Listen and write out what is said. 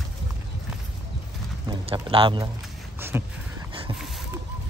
នឹងចាប់ផ្ដើមแล้ว។